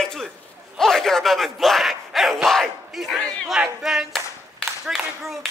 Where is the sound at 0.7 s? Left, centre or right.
Centre.